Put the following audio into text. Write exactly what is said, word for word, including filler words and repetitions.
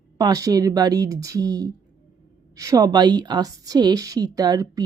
পাশের বাড়ির ঝি, সবাই আসছে সীতার।